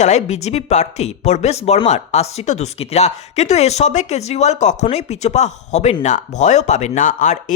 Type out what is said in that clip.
চালায় বিজেপি প্রার্থী পরবেশ বর্মার আশ্রিত দুষ্কৃতীরা। কিন্তু এসবে কেজরিওয়াল কখনোই পিছপা হবেন না, ভয়ও পাবেন না। আর